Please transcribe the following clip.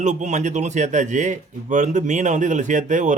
உப்பும் மஞ்சத்தூளும் சேர்த்தாச்சு. இப்போ வந்து மீனை வந்து இதில் சேர்த்து ஒரு